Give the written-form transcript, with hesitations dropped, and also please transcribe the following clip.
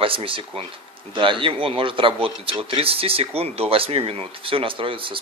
8 секунд. Да, им он может работать от 30 секунд до 8 минут. Все настроится с